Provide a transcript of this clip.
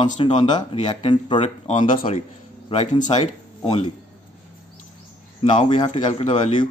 Constant on the reactant product on the right hand side only. Now we have to calculate the value.